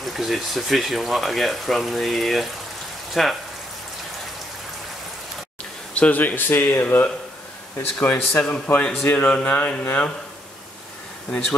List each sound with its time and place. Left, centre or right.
0.0 s speech: centre
5.9 s speech: left
8.6 s a man's voice: left